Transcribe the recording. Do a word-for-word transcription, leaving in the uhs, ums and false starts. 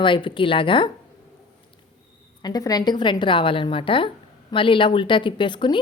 వైపుకి ఇలాగా, అంటే ఫ్రంట్కి ఫ్రంట్ రావాలన్నమాట. మళ్ళీ ఇలా ఉల్టా తిప్పేసుకుని.